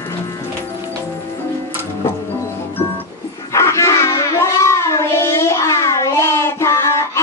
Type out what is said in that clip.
Hello, we are Little.